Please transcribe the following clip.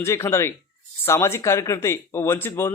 संजय खंदारे, सामाजिक कार्यकर्ते व वंचित बहुजन.